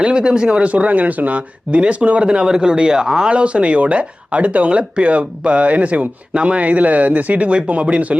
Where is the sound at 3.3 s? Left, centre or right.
Right.